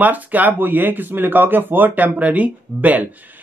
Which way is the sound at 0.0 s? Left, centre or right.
Right.